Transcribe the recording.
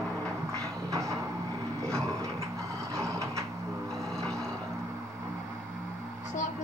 Can't.